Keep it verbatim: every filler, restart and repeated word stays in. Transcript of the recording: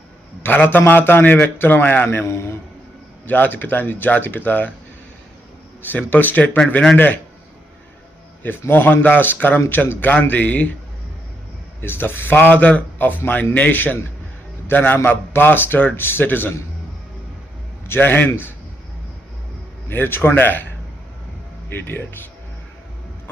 Bharatmata అనే వ్యక్తులమయా మేము. జాతిపిత అని జాతిపిత. సింపుల్ స్టేట్మెంట్ వినండి. If Mohandas Karamchand Gandhi is the father of my nation, then I'm a bastard citizen. జై హింద్. నేర్చుకోండి, ఇడియట్స్.